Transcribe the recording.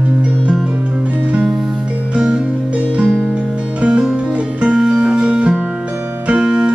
(no speech)